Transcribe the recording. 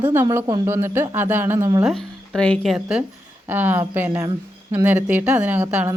അത് നമ്മൾ കൊണ്ടുവന്നിട്ട് അതാണ് നമ്മൾ ട്രേക്കകത്ത് പിന്നെ നിരത്തിയിട്ട് അതിനകത്താണ്.